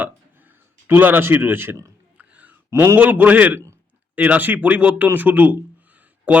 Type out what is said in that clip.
তুলা রাশির রয়েছেন। মঙ্গল গ্রহের এই রাশি পরিবর্তন শুধু।